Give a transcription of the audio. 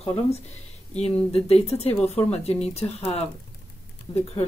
Columns. In the data table format, you need to have the curly